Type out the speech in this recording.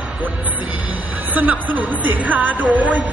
กด4สนับสนุนเสียงฮาโดย